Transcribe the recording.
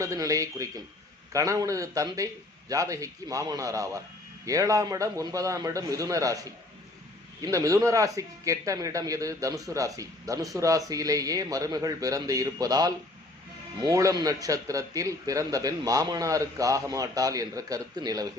நிலையை குறிக்கும். கணவனது தந்தை ஜாதகிக்கு மாமனார் ஆவார். 7ஆம் இடம் 9ஆம் இடம் மிதுன ராசி. இந்த மிதுன ராசிக்கு கெட்ட இடம் எது? தனுசு ராசி. தனுசு ராசியிலேயே மருமகள் பிறந்து இருப்பதால் மூலம் நட்சத்திரத்தில் பிறந்த பெண் மாமனாருக்கு ஆக மாட்டாள் என்ற கருத்து நிலவுகிறது.